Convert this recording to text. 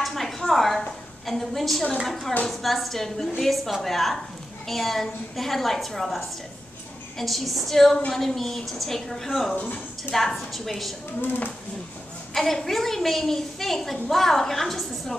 To my car, and the windshield of my car was busted with a baseball bat, and the headlights were all busted. And she still wanted me to take her home to that situation. And it really made me think, like, wow, I'm just this little